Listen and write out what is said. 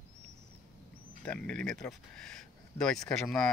Там миллиметров, давайте скажем, на